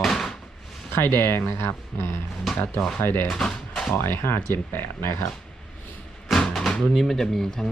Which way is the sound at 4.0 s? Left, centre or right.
Left.